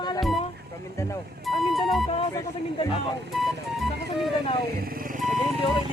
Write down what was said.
Pangalan mo? From Mindanao. Ah, Mindanao ka. Saan ka sa Mindanao? Saan ka sa Mindanao? Cagayan de Oro.